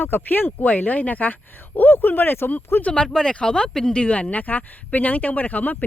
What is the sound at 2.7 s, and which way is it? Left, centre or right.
Speech, left.